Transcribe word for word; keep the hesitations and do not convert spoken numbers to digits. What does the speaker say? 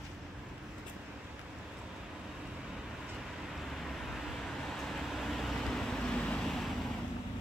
(no speech)